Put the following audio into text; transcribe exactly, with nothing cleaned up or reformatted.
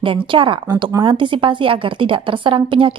dan cara untuk mengantisipasi agar tidak terserang penyakit.